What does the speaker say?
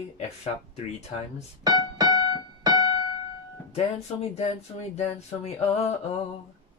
F sharp 3 times. Dance for me, dance for me, dance for me, oh oh.